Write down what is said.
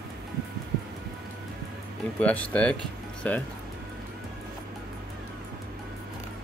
Implastec, certo?